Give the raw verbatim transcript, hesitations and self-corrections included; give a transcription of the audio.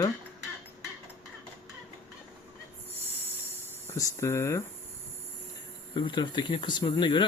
Kıstı. Öbür taraftakini kısmadığına göre.